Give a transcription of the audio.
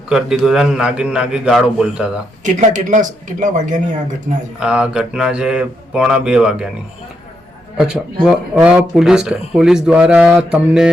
કરી દીધું છે અને નાગી નાગી ગાળો બોલતા હતા. કેટલા વાગ્યાની આ ઘટના છે? આ ઘટના છે 1:45 વાગ્યાની. અચ્છા, પોલીસ દ્વારા તમને